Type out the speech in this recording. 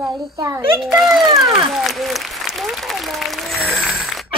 できた。